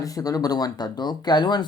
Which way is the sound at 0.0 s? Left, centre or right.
Left.